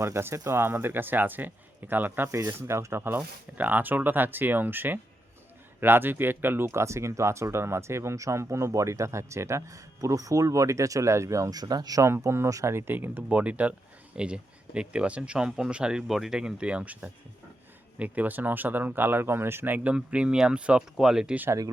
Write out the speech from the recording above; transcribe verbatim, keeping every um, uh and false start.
কাছে। তো আমাদের কাছে আছে এই কালারটা, পেয়ে যাচ্ছেন। কাগজটা ফালাও। এটা আঁচলটা থাকছে এই অংশে, রাজকীয় একটা লুক আছে কিন্তু আঁচলটার মাঝে, এবং সম্পূর্ণ বডিটা থাকছে এটা পুরো ফুল বডিতে চলে আসবে অংশটা। সম্পূর্ণ শাড়িতেই কিন্তু বডিটার এই যে দেখতে পাচ্ছেন, সম্পূর্ণ শাড়ির বডিটা কিন্তু এই অংশে থাকছে। দেখতে পাচ্ছেন অসাধারণ কালার কম্বিনেশন, একদম প্রিমিয়াম সফট কোয়ালিটির শাড়িগুলো।